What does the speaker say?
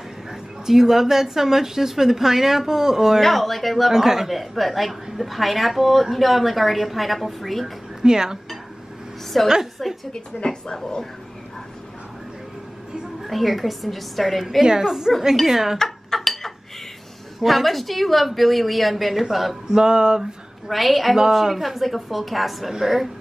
Do you love that so much just for the pineapple, or? No, like I love all of it, but like the pineapple, you know, I'm like already a pineapple freak. Yeah. So it just like took it to the next level. I hear Kristen just started Vanderpump Rules. Yeah. How much do you love Billie Lee on Vanderpump? Love. Right? I hope she becomes like a full cast member.